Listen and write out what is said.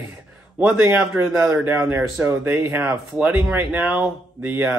One thing after another down there. So they have flooding right now. The